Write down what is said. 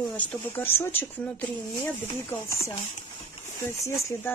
Чтобы горшочек внутри не двигался. То есть если